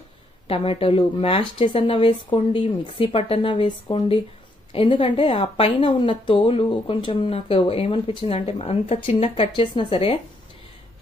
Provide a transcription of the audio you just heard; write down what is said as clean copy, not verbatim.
టమాటోలు మ్యాష్ చేసన్నా వేసుకోండి, మిక్సీ పట్టన్నా వేసుకోండి. ఎందుకంటే ఆ పైన ఉన్న తోలు కొంచెం నాకు ఏమనిపించింది అంటే అంత చిన్న కట్ చేసినా సరే.